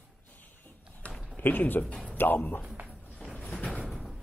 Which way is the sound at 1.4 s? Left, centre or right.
Left.